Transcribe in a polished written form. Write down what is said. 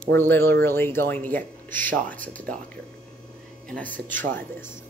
We're literally going to get shots at the doctor. And I said, try this.